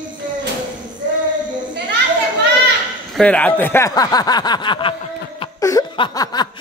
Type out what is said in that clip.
Espérate, Juan. Espérate.